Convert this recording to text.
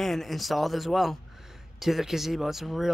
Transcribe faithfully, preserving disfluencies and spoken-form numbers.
Installed as well to the gazebo. It's real.